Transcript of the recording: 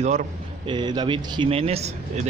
David Jiménez.